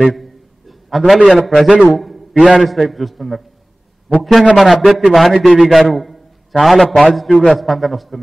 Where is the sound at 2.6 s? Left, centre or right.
Centre.